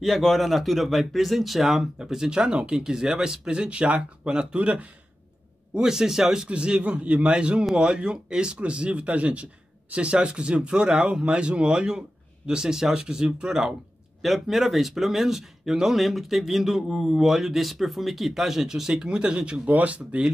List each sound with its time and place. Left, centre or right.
0.0 s speech: centre; by 4.6 s right
4.6 s speech: right
5.8 s speech: centre
6.5 s speech: right
14.2 s speech: centre; by 19.7 s right
19.7 s speech: right